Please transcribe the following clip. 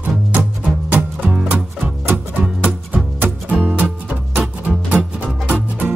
(no speech)